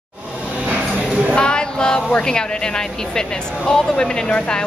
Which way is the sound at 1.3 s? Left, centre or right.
Centre.